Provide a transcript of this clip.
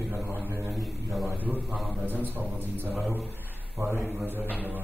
Վահան Ջանյանի իրավահաջորդ Վահան Անդրեասյան, զբաղված զինծառայող Վահե Այվազյանի։